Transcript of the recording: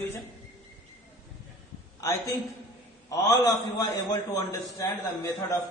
I think all of you are able to understand the method of